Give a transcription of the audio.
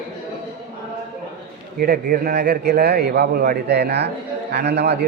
इकडं गिरणानगर केलं, हे बाबुळवाडीचं आहे ना आनंदामध्ये.